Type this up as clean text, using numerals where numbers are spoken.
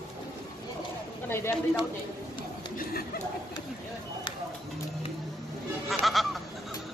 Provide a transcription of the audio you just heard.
Cái này đem đi đâu chị?